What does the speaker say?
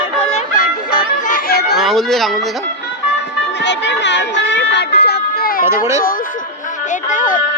নারকলের পাটিসাপটা এবং আঙুল দেখা, আঙুল দেখা। এটা নারকলের পাটিসাপটা। কত করে? এটা।